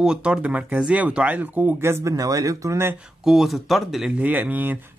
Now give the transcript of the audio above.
قوة طرد مركزية بتعادل قوة جذب النواة الإلكترونية. قوة الطرد اللي هي مين؟